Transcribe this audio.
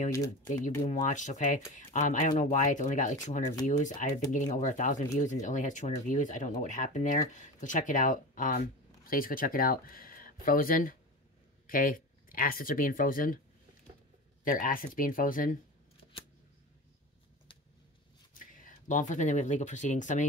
You that you've been watched, okay? I don't know why it's only got like 200 views. I've been getting over 1,000 views and it only has 200 views. I don't know what happened there. Go check it out. Please go check it out. Frozen. Okay. Assets are being frozen. Their assets being frozen. Law enforcement, then we have legal proceedings. Somebody